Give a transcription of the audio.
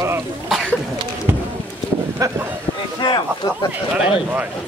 Allez.